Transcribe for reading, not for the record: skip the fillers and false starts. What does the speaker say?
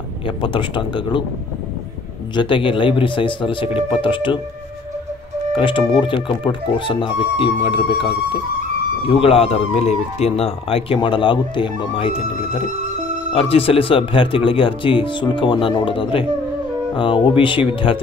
70ರಷ್ಟು ಅಂಕಗಳು, ಜೊತೆಗೆ ಲೈಬ್ರರಿ ಸೈನ್ಸ್ನಲ್ಲಿ 20%ರಷ್ಟು, ಕನಿಷ್ಠ 3 ತಿಂಗಳ ಕಂಪ್ಯೂಟರ್ ಕೋರ್ಸನ್ನು ಆ ವ್ಯಕ್ತಿ ಮಾಡಿರಬೇಕಾಗುತ್ತೆ. ಇವುಗಳ ಆಧಾರದ ಮೇಲೆ ವ್ಯಕ್ತಿಯನ್ನು ಆಯ್ಕೆ ಮಾಡಲಾಗುತ್ತೆ ಎಂಬ ಮಾಹಿತಿಯನ್ನು ಹೇಳಿದ್ದಾರೆ. ಅರ್ಜಿ ಸಲ್ಲಿಸುವ ಅಭ್ಯರ್ಥಿಗಳಿಗೆ ಅರ್ಜಿ ಶುಲ್ಕವನ್ನು ನೋಡೋದಾದರೆ OBC ವಿದ್ಯಾರ್ಥಿ.